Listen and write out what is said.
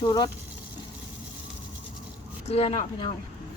ชูรส เกลือเนาะพี่น้อง